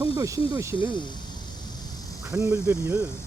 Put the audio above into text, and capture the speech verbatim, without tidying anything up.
송도 신도시는 건물들이.